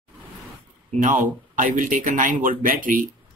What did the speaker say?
Now I will take a 9-volt battery.